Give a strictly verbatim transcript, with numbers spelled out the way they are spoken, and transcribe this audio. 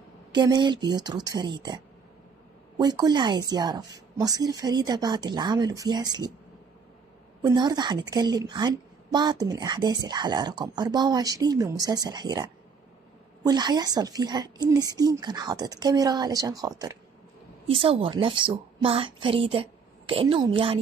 جمال بيطرد فريدة، والكل عايز يعرف مصير فريدة بعد اللي عمله فيها سليم. والنهاردة هنتكلم عن بعض من أحداث الحلقة رقم أربعة وعشرين من مسلسل حيرة، واللي هيحصل فيها إن سليم كان حاطط كاميرا علشان خاطر يصور نفسه مع فريدة كأنهم يعني.